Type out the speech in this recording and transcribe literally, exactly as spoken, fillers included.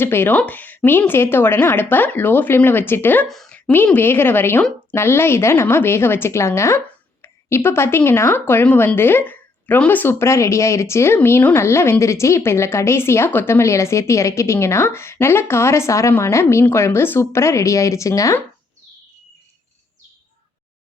போயிடும். மீன் சேர்த்த உடனே அடுப்பை லோ ஃப்ளேமில் வச்சுட்டு மீன் வேகிற வரையும் நல்லா இதை நம்ம வேக வச்சுக்கலாங்க. இப்போ பார்த்தீங்கன்னா குழம்பு வந்து ரொம்ப சூப்பராக ரெடி ஆயிருச்சு. மீனும் நல்லா வெந்துருச்சு. இப்போ இதில் கடைசியாக கொத்தமல்லி இலை சேர்த்து இறக்கிட்டிங்கன்னா நல்ல கார சாரமான மீன் குழம்பு சூப்பராக ரெடி ஆயிருச்சுங்க.